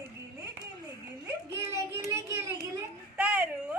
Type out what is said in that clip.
गिली गिली गिली गिले गिले गिले गिले। तरुण।